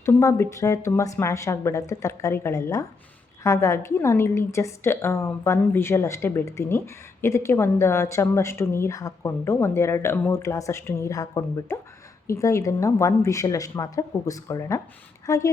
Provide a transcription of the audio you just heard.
ತುಂಬ ಬಿಟ್ಟರೆ ತುಂಬ ಸ್ಮ್ಯಾಶ್ ಆಗಿಬಿಡತ್ತೆ ತರಕಾರಿಗಳೆಲ್ಲ. ಹಾಗಾಗಿ ನಾನಿಲ್ಲಿ ಜಸ್ಟ್ ಒಂದು ವಿಷಲ್ ಅಷ್ಟೇ ಬಿಡ್ತೀನಿ. ಇದಕ್ಕೆ ಒಂದು ಚಂಬಷ್ಟು ನೀರು ಹಾಕ್ಕೊಂಡು, ಒಂದು 2-3 ಗ್ಲಾಸಷ್ಟು ನೀರು ಹಾಕ್ಕೊಂಡ್ಬಿಟ್ಟು ಈಗ ಇದನ್ನು ಒಂದು ವಿಷಲ್ ಅಷ್ಟು ಮಾತ್ರ ಕೂಗಿಸ್ಕೊಳ್ಳೋಣ. ಹಾಗೆ.